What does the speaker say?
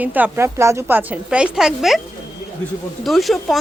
কিন্তু আপনারা প্লাজো পাচ্ছেন। প্রাইস থাকবে 250।